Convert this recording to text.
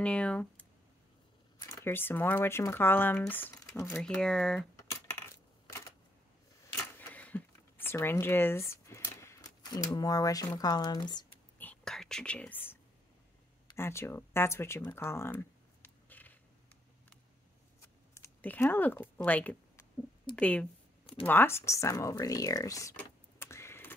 New. Here's some more whatchamacallums over here. Syringes. Even more whatchamacallums. Ink cartridges. That's whatchamacallum. They kind of look like they've lost some over the years.